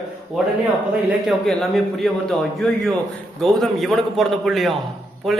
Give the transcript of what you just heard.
உடனே அப்பதான் இலக்கியாவுக்கு எல்லாமே புரிய வருது. ஐயோ, கௌதம் இவனுக்கு பிறந்த புள்ளையா?